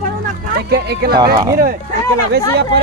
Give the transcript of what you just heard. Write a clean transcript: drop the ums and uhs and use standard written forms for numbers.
Es que la vez, mire, es que la vez ya parece.